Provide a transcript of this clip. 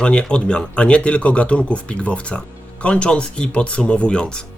Odmian, a nie tylko gatunków pigwowca. Kończąc i podsumowując.